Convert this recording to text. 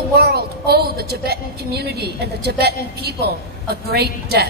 World owe the Tibetan community and the Tibetan people a great debt.